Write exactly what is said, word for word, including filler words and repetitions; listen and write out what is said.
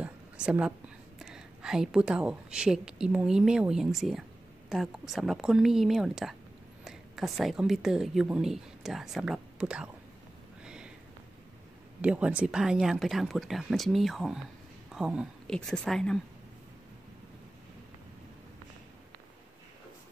สำหรับให้ผู้เฒ่าเช็กอีมงอีเมลอิหยังซี้แต่สำหรับคนมีอีเมลนะจ้ะก็ใช้คอมพิวเตอร์อยู่หม้องนี้จ้ะสำหรับผู้เฒ่า เดี๋ยวขวัญสิพาย่างไปทางพุ้นจ้ะมันจะมีห้องห้องเอ็กซ์ไซส์นำ